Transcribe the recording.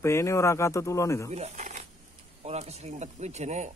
Ini ora katut ulone to. Kuwi nek ora keserimpet kuwi jane.